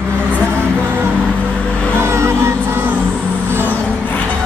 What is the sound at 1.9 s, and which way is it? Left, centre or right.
Music, right.